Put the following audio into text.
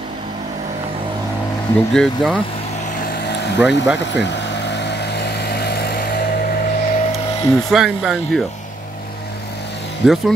Go get it done. Bring you back a finish. And the same thing here. This one.